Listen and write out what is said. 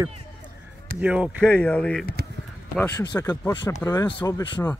je okej, ali plašim se kad počne prvenstvo, obično.